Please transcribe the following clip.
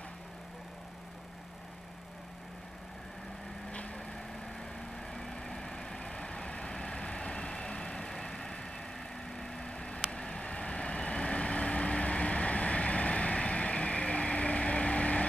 (no speech)